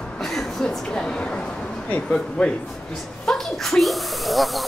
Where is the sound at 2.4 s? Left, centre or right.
Centre.